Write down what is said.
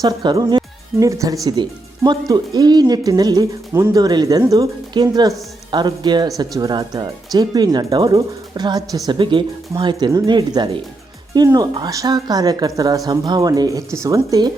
ಸರ್ಕಾರವು ನಿರ್ಧರಿಸಿದೆ ಮತ್ತು ಈ ನಿಟ್ಟಿನಲ್ಲಿ ಮುಂದುವರೆಯಲಿದೆ ಎಂದು ಕೇಂದ್ರ ಆರೋಗ್ಯ ಸಚಿವರಾದ JP Nadda ಅವರು ರಾಜ್ಯಸಭೆಗೆ ಮಾಹಿತಿಯನ್ನು ನೀಡಿದ್ದಾರೆ. ಇನ್ನು ಆಶಾ ಕಾರ್ಯಕರ್ತರ ಸಂಭಾವನೆ ಹೆಚ್ಚಿಸುವಂತೆ.